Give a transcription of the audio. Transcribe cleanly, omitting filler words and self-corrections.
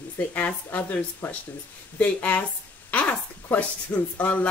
They ask others questions. They ask questions online.